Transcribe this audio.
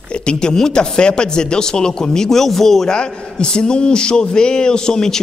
Tem que ter muita fé para dizer: Deus falou comigo, eu vou orar, e se não chover, eu sou mentiroso.